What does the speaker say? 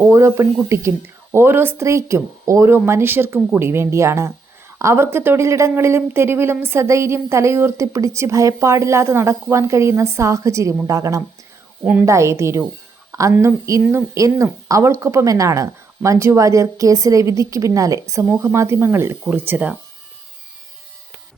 ഓരോ പെൺകുട്ടിക്കും ഓരോ സ്ത്രീക്കും ഓരോ മനുഷ്യർക്കും കൂടി വേണ്ടിയാണ്. അവർക്ക് തൊഴിലിടങ്ങളിലും തെരുവിലും സധൈര്യം തലയുയർത്തിപ്പിടിച്ച് ഭയപ്പാടില്ലാതെ നടക്കുവാൻ കഴിയുന്ന സാഹചര്യമുണ്ടാകണം. ഉണ്ടായേ തീരൂ. അന്നും ഇന്നും എന്നും അവൾക്കൊപ്പമെന്നാണ് മഞ്ജു വാര്യർ കേസിലെ വിധിക്ക് പിന്നാലെ സമൂഹമാധ്യമങ്ങളിൽ കുറിച്ചത്.